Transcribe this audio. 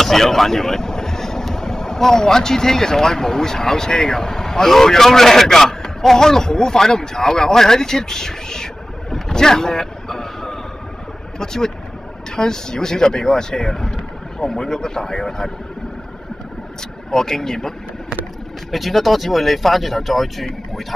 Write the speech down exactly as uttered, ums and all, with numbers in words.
事咯，反而會。哇！我玩 G T A 嘅時候，我係冇炒車㗎，我係冇咁叻㗎！我開到好快都唔炒㗎，我係喺啲車，即係叻啊！我只會turn 少少就避嗰架車㗎啦，我唔會喐得大㗎個軚盤。我經驗咯，你轉得多只會你翻轉頭再轉回軚。